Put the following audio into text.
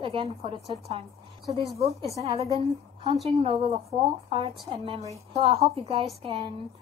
Again for the third time. So this book is an elegant, haunting novel of war, art, and memory. So I hope you guys can